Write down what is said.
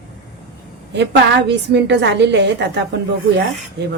हे पहा, 20 मिनटं झालेले आहेत. आता आपण बघूया. हे बघा.